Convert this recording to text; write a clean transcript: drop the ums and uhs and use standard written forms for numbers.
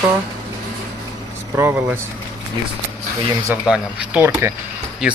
Справилась із своїм завданням. Шторки із